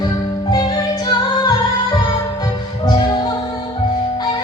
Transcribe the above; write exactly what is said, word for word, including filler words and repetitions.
늘 좋아한다.